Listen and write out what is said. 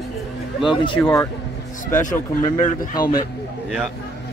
Logan Schuchart, special commemorative helmet. Yeah.